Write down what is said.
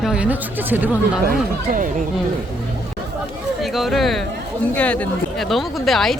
야, 얘네 축제 제대로 한다. 좋다, 이런 것도. 이거를 옮겨야 된다. 야, 너무 근데 아이.